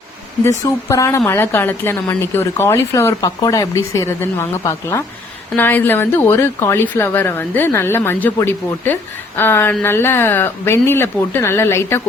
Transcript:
இந்த சூப்பரான மழை காலத்தில் நம்ம இன்னைக்கு ஒரு காலிஃப்ளவர் பக்கோடா எப்படி செய்யறதுன்னு வாங்க பார்க்கலாம். நான் இதில் வந்து ஒரு காலிஃப்ளவரை வந்து நல்லா மஞ்சள் பொடி போட்டு நல்லா வெந்நீரில் போட்டு நல்லா லைட்டாக.